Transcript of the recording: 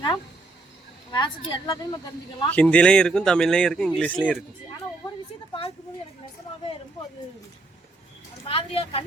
வாசிச்சு எல்லாத்தையும் நம்ம தெரிஞ்சுக்கலாம். ஹிந்திலையும் இருக்கும், தமிழ்லையும் இருக்கும், இங்கிலீஷ்லையும் இருக்கும். ஆனால் ஒவ்வொரு விஷயத்தை பார்க்கும்போது எனக்கு நெசமாவே ரொம்ப அது ஒரு மாதிரியா.